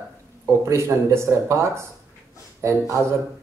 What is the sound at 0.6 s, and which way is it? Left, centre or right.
Speech, right.